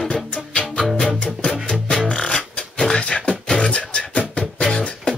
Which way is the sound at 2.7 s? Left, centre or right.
Left.